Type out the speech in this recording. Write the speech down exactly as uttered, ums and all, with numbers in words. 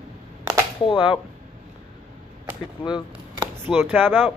Pull out, take the little, this little tab out.